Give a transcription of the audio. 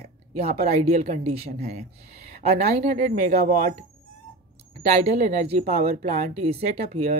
यहाँ पर ideal condition है। A 900 megawatt tidal energy power plant is set up here.